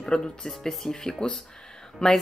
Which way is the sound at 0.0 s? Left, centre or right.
Centre.